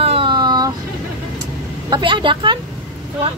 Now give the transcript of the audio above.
Tapi ada kan? Kuah.